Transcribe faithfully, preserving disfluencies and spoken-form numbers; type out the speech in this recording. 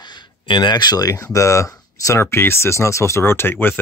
And actually, the centerpiece is not supposed to rotate with it.